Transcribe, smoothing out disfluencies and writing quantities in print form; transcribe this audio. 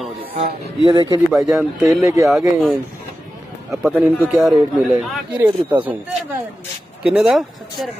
ये देखें जी, भाईजान तेल लेके आ गए हैं। अब पता नहीं इनको क्या रेट मिला है। ਕੀ ਰੇਟ ਦਿੱਤਾ ਸੂ? ਕਿੰਨੇ ਦਾ?